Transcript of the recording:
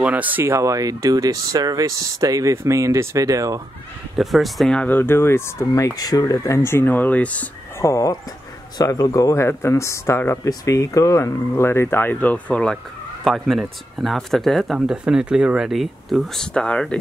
Want to see how I do this service? Stay with me in this video. The first thing I will do is to make sure that engine oil is hot. So I will go ahead and start up this vehicle and let it idle for like 5 minutes. And after that, I'm definitely ready to start.